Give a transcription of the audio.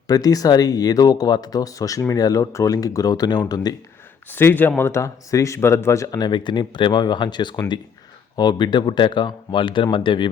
ప్రతిసారి ఏదో ఒక వార్తతో సోషల్ మీడియాలో ట్రోలింగ్కి గురవుతూనే ఉంటుంది. శ్రీజ మొదట శిరీష్ భరద్వాజ్ అనే వ్యక్తిని ప్రేమ వివాహం చేసుకుంది. ఓ బిడ్డ పుట్టాక వాళ్ళిద్దరి మధ్య.